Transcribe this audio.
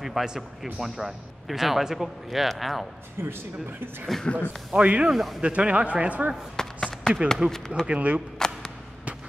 Bicycle kick one try. You ever seen a bicycle? Yeah, ow. You ever seen a bicycle? Oh, you doing the Tony Hawk transfer? Stupid hook and loop.